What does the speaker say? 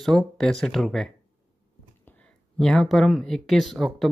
165 रुपये। यहाँ पर हम 21 अक्टूबर।